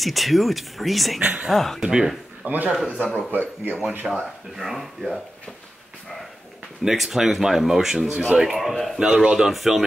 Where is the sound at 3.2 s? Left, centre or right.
Right.